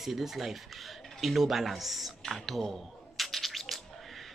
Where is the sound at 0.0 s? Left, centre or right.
Centre.